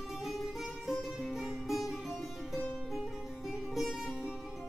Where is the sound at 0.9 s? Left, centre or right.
Centre.